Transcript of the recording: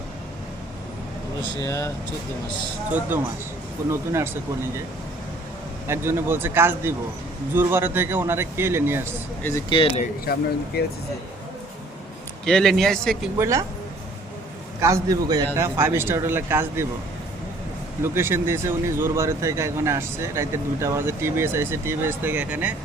Malaysia 14 মাস। 14 মাস। ও নতুন আসছে কলিংয়ে। একজনে বলছে কাজ দিব, জোরবারে থেকে ওনারে কেএলএ নিয়ে আসছে। এই যে কেএলএ সামনে কেএলসিসি, কেএলএ নিয়ে আসছে। কি বললা? কাজ দিব কই, একটা 5 স্টার হোটেলে কাজ দিব। লোকেশন দিয়েছে উনি জোরবারে থেকে এখানে আসছে। রাতের 2টা বাজে টিবিএস আইছে, টিবিএস থেকে এখানে।